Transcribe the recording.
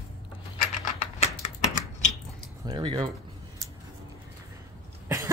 There we go.